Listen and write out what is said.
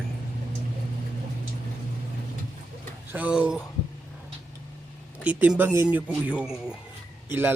So, titimbangin nyo po yung.